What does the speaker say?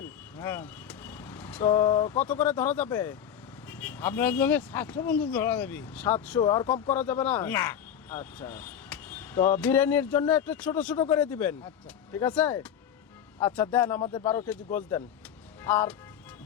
হ্যাঁ। তো কত করে ধরা যাবে? আপনার জন্য 700 পর্যন্ত ধরা যাবে। 700, আর কম করা যাবে না? না। আচ্ছা, তো বিরিয়ানির জন্য একটু ছোট ছোট করে দিবেন। আচ্ছা। ঠিক আছে। আচ্ছা দেন আমাদের 12 কেজি গোশ দেন। আর।